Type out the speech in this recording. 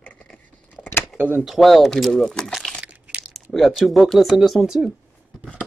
It was in 12, he's a rookie. We got two booklets in this one too.